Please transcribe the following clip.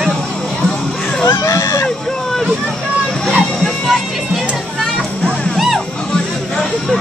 Oh my god. The foot just isn't fast.